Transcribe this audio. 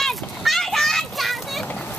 I got.